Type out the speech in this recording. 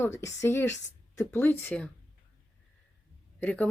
Із цієї ж теплиці.